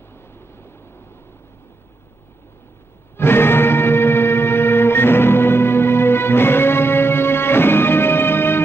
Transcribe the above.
(no speech)